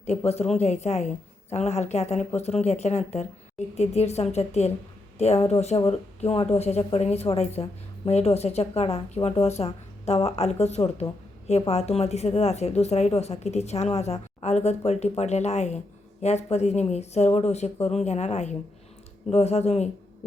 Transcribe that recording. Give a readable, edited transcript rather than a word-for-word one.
ते पसरवून घ्यायचं आहे. चांगलं हलक्या हाताने पसरून घेतल्यानंतर 1 ते 1.5 चमचा तेल त्या डोश्यावर किंवा डोश्याच्या कडेने सोडायचं, म्हणजे डोश्याच्या कडा किंवा डोसा तवा अलगद सोडतो. हे पहा, तुम्हाला दिसतच असेल दुसराही डोसा किती छान माझा अलगद पलटी पडलेला आहे. याच पद्धतीने मी सर्व डोसे करून घेणार आहे. डोसा तुम्ही.